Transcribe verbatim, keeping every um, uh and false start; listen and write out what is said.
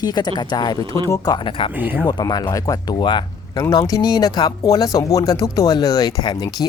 ที่ก็จะกระจายไปทั่วๆเกาะนะครับ มีทั้งหมดประมาณร้อยกว่าตัว น้องๆที่นี่นะครับอ้วนและสมบูรณ์กันทุกตัวเลย แถมยังขี้